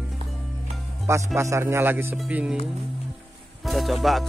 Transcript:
Pas pasarnya lagi sepi nih, saya coba.